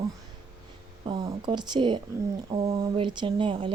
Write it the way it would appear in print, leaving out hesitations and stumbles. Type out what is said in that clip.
കുറച്ച് വെളിച്ചെണ്ണയോ.